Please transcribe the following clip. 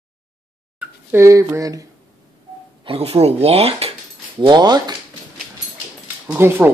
Hey, Brandy. Want to go for a walk? Walk? We're going for a